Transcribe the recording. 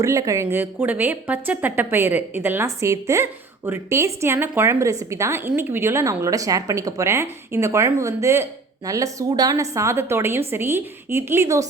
உருளைக்கிழங்கு கூடவே பச்சை தட்டைப்பயிறு இதெல்லாம் சேர்த்து ஒரு டேஸ்டியான குழம்பு ரெசிபி தான் இன்றைக்கி வீடியோவில் நான் உங்களோட ஷேர் பண்ணிக்க போகிறேன். இந்த குழம்பு வந்து நல்ல சூடான சாதத்தோடையும் சரி, இட்லி தோசை.